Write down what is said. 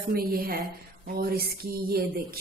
में ये है और इसकी ये देखिए।